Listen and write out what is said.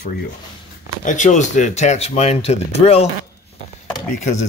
For you. I chose to attach mine to the drill because